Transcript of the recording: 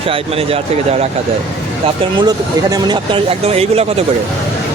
60, মানে যা থেকে যা রাখা যায়। তা আপনার মূলত এখানে মানে আপনার একদম এইগুলো কত করে?